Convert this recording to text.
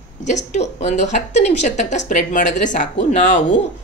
Just ಒಂದು 10 ನಿಮಿಷದ ತನಕ ಸ್ಪ್ರೆಡ್ ಮಾಡಿದ್ರೆ ಸಾಕು. ನಾವು.